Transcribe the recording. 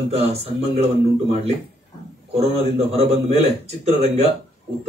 ಸನ್ಮಂಗಳವನ್ನುಂಟು ಮಾಡಲಿ. ಕೊರೋನಾದಿಂದ ಹೊರಬಂದ ಮೇಲೆ ಚಿತ್ರರಂಗ ಉತ್ತಮ.